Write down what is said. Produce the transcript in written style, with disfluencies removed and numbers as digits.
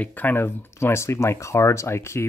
Kind of, when I sleeve my cards, I keep